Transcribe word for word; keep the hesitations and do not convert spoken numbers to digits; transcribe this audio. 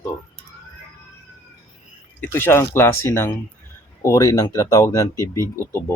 Ito siya ang klase ng uri ng tinatawag ng tibig o tubo.